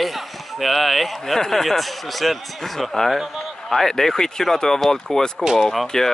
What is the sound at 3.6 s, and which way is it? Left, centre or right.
Speech, centre.